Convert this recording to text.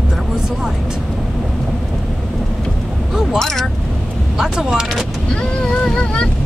There was light. Ooh, water. Lots of water.